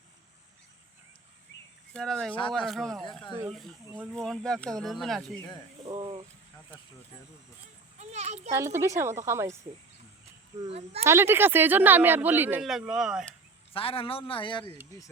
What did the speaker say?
তারা ভাই ও শোনো, ওই বোন ব্যবসা করে বিনাশি। ও, তাহলে তো 20-এর মতো কামাইছি। তাহলে ঠিক আছে, এই জন্য আমি আর বলি নাই। লাগলো। চার না ইয়ারে।